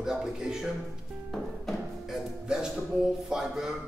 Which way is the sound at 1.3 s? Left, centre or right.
Centre.